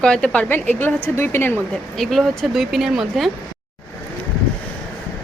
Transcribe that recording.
করাতে পারবেন। এগুলো হচ্ছে দুই পিনের মধ্যে, এগুলো হচ্ছে দুই পিনের মধ্যে।